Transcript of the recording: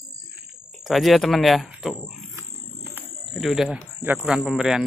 Itu aja ya teman ya. Tuh. Jadi udah dilakukan pemberian.